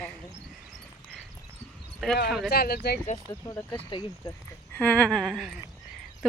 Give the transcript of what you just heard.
देवाला चालत जायचं असतं, थोडं कष्ट घ्यायचं असतं. हां.